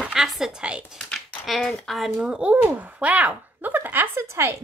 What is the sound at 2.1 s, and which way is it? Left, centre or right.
A woman's voice, centre.